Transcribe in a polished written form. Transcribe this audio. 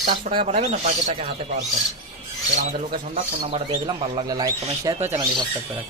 400 টাকা পাঠাবেন আর বাকি টাকা হাতে পাওয়ার পর। তো আমাদের লোকেশনটা, ফোন নাম্বারটা দিয়ে দিলাম। ভালো লাগলে like, comment, share করে চ্যানেলটি সাবস্ক্রাইব করে রাখবেন।